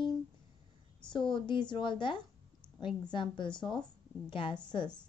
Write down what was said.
So these are all the examples of gases.